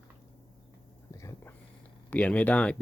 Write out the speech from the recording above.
นะครับเปลี่ยนไม่ได้